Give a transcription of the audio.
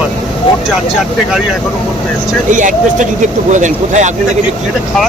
মোট চারটে গাড়ি এখনো পর্যন্ত এসছে। এই অ্যাড্রেসটা যদি একটু বলে দেন, কোথায় আগুন লেগেছে কি? এটা খাড়া।